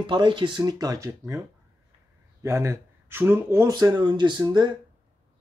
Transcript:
Parayı kesinlikle hak etmiyor. Yani şunun 10 sene öncesinde.